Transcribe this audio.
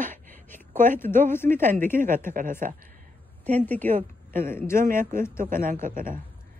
こうやって動物みたいにできなかったからさ、点滴を、静脈とかなんかから。